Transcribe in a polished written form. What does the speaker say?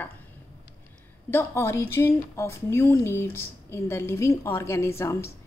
The origin of new needs in the living organisms.